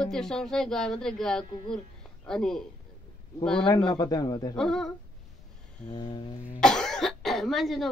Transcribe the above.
त्यो सँगसँगै गयो मात्रै गयो कुकुर। अनि कुकुरलाई पनि नपत्याउनु भयो त्यसो। मान्छे।